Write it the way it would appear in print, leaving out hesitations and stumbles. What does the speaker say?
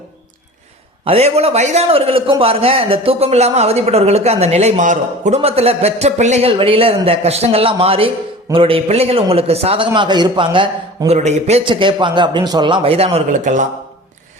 அதே போல் வயதானவர்களுக்கும் பாருங்க, இந்த தூக்கம் இல்லாமல் அவதிப்பட்டவர்களுக்கு அந்த நிலை மாறும். குடும்பத்தில் பெற்ற பிள்ளைகள் வழியில் இந்த கஷ்டங்கள்லாம் மாறி உங்களுடைய பிள்ளைகள் உங்களுக்கு சாதகமாக இருப்பாங்க, உங்களுடைய பேச்சை கேட்பாங்க அப்படின்னு சொல்லலாம் வயதானவர்களுக்கெல்லாம்.